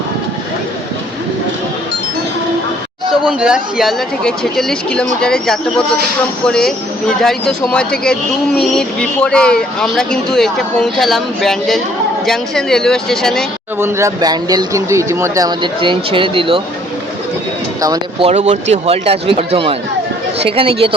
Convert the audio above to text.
তো বন্ধুরা, শিয়ালদা থেকে 46 কিলোমিটারের যাত্রাপথ অতিক্রম করে নির্ধারিত সময় থেকে 2 মিনিট বিফোরে আমরা কিন্তু এসে পৌঁছালাম ব্যান্ডেল জাংশন রেলওয়ে স্টেশনে। তো বন্ধুরা, ব্যান্ডেল কিন্তু ইতিমধ্যে আমাদের ট্রেন ছেড়ে দিল। তো আমাদের পরবর্তী হল্ট আসবে বর্ধমান, সেখানে গিয়ে।